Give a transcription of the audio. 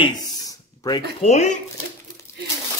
Nice. Break point.